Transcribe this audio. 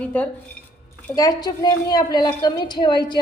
तर गॅसची फ्लेम ही आपल्याला कमी ठेवायची.